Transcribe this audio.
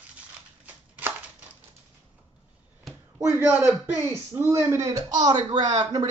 We've got a base limited autograph, number